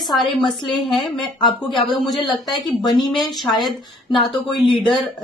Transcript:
सारे मसले हैं, मैं आपको क्या बताऊं। मुझे लगता है कि बनी में शायद ना तो कोई लीडर